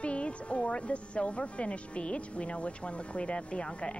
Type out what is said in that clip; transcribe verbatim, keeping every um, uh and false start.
Beads or the silver finish beads. We know which one Laquita, Bianca,